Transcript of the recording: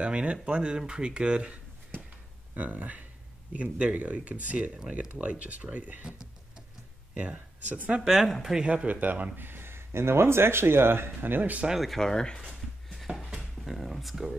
I mean, it blended in pretty good. There you go. You can see it when I get the light just right. Yeah, so it's not bad. I'm pretty happy with that one. And the one's actually on the other side of the car. Let's go over.